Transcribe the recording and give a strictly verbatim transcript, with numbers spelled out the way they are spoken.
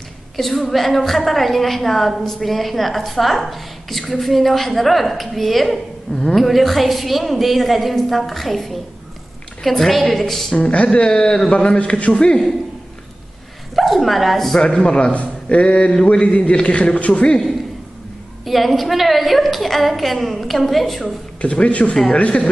كنشوفوا بانه خطر علينا حنا، بالنسبة لينا حنا الأطفال كيشكلوا فينا واحد الرعب كبير، كيوليو خايفين، داير غادي في الزنقة خايفين، كنتخيلوا داكشي. هذا البرنامج كتشوفيه؟ بعض المرات. بعض المرات. آه، الوالدين ديالك كيخليوك تشوفيه؟ يعني كيمنعوا عليا، ولكن أنا كان كنبغي نشوف. كتبغي تشوفيه. آه. علاش كتبغي؟